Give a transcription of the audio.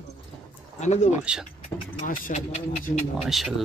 आने दो। माशाल्लाह। माशाल्लाह। माशाल्लाह।